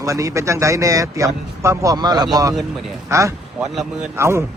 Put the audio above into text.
วันนี้เป็นจังไดแน่เตรียมความพร้อมมาแล้วบ่ หอนละหมื่นมื้อเนี่ย ฮะ หอนละหมื่น เอา